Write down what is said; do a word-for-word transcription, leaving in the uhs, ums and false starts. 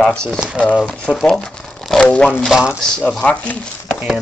Boxes of football, one box of hockey, and